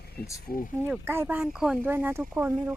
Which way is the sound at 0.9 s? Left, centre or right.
Centre.